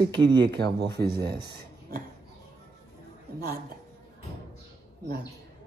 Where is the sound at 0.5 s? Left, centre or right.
Right.